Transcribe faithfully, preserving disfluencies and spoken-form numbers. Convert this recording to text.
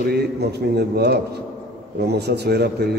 მოთმინება აქვთ, რომელსაც ვერაფერი.